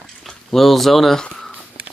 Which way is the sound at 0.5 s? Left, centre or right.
Centre.